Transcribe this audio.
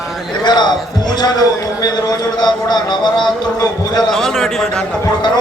దగ్గర పూజలు 9 రోజులుగా కూడా నవరాత్రులు పూజలు.